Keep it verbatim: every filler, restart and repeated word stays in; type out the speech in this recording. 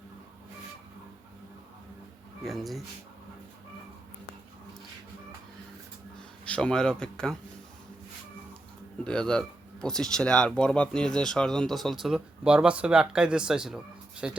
গেঞ্জি। সময়ের অপেক্ষা। দুই হাজার পঁচিশ সালে আর বরবাদ নিয়ে যে ষড়যন্ত্র চলছিল, বরবাদ ছবি আটকাই দিতে চাইছিল, সেটা।